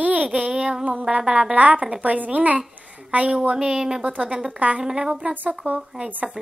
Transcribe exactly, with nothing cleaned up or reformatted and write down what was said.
E blá blá blá, pra depois vir, né? Aí o homem me botou dentro do carro e me levou pro pronto-socorro. Aí disse a